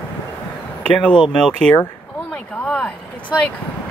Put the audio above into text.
Getting a little milk here. Oh my god. It's like